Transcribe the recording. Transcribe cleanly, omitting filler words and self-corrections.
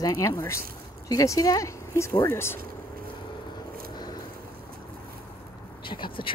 Antlers. Do you guys see that? He's gorgeous. Check out the tree.